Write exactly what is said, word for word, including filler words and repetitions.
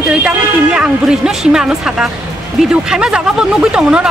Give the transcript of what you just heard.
Tang tini ang bwrwi no simi ano saka video khaima jaga bo nugui tongo.